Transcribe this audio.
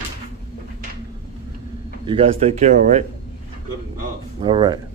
You guys take care, all right? Good enough. All right.